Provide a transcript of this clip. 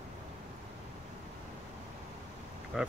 All right,